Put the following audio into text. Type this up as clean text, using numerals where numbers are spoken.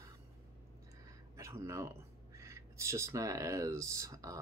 I don't know. It's just not as